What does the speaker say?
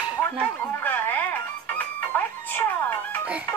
वो तो गूंगा है। अच्छा।